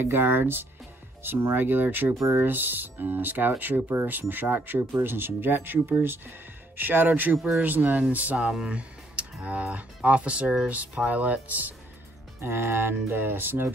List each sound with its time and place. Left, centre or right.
0.0 s speech: right
7.3 s speech: centre
7.6 s speech: right
8.4 s speech: centre
9.4 s speech: centre
12.4 s speech: right